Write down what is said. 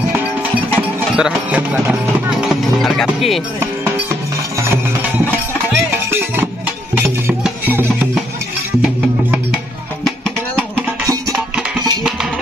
तर हात घातला का? अरे घात की.